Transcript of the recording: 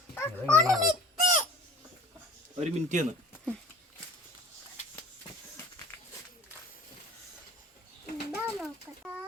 ഒരു മിനിറ്റ്.